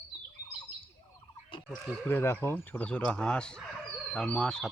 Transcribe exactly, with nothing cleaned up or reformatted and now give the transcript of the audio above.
তো পুকুরে দেখো ছোট ছোট হাঁস, তার মা।